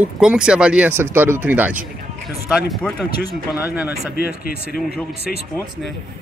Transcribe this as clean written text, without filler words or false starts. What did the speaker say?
Como que você avalia essa vitória do Trindade? Resultado importantíssimo para nós, né? Nós sabíamos que seria um jogo de 6 pontos, né?